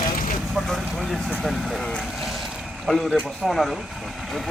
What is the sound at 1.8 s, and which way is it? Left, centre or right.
A man's voice, centre.